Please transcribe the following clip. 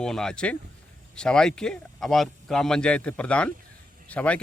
বোন আছেন, সবাইকে, আবার গ্রাম পঞ্চায়েতের প্রধান সবাইকে।